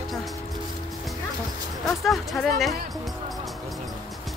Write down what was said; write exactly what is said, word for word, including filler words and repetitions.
자, 땄어? 잘했네.